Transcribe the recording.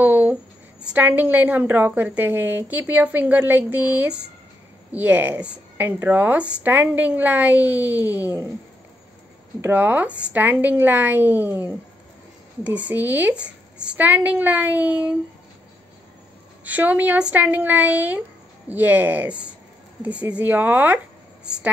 Standing line हम draw करते हैं. Keep your finger like this. Yes, and draw standing line. Draw standing line. This is standing line. Show me your standing line. Yes, this is your